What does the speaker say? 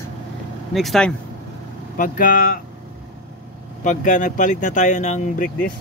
Next time, pagka nagpalit na tayo ng brake disc.